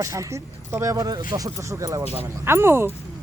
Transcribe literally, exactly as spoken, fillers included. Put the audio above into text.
শান্তির, তবে আবার দর্শক টর্শক গেলে আবার ঝামেলা। আম্মু।